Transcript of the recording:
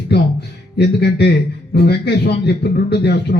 ఇష్టం. ఎందుకంటే నువ్వు వెంకయ్య స్వామి చెప్పిన రెండు చేస్తున్నావు.